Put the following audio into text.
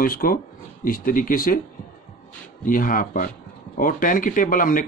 इसको इस तरीके से यहाँ पर। और 10 की टेबल हमने।